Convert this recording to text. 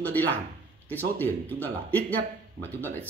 Ta đi làm cái số tiền chúng ta là ít nhất mà chúng ta lại.